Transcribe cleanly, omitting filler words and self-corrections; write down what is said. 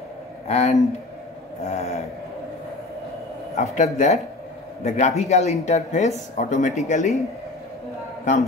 And after that, the graphical interface automatically comes.